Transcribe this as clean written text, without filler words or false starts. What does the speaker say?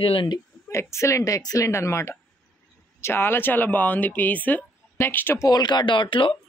అండి. Excellent excellent అనమాట. చాలా చాలా బాగుంది piece. Next polka డాట్లో.